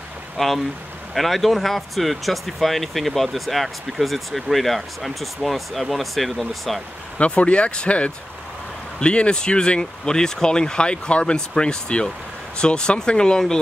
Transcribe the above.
And I don't have to justify anything about this axe because it's a great axe. I want to say that on the side. Now for the axe head, Lian is using what he's calling high carbon spring steel. So something along the